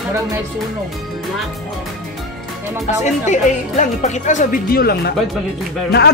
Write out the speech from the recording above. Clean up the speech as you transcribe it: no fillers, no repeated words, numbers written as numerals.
Murag na sunog. Na. As in, eh, lang ipakita sa video lang na. Bad ba? Naa.